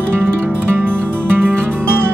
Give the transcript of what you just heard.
(no speech)